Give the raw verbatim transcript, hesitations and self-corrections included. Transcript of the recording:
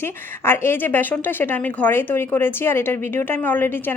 আর এই যে বেসনটা সেটা আমি ঘরেই তৈরি করেছি, আর এটার ভিডিওটা আমি অলরেডি।